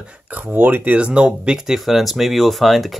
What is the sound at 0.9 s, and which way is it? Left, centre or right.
Speech, right.